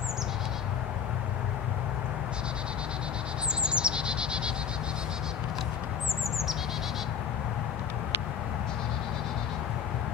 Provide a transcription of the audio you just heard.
(no speech)